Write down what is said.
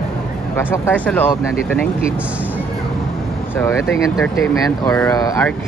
Pasok tayo sa loob, nandito na yung kids. So ito yung entertainment or arcade.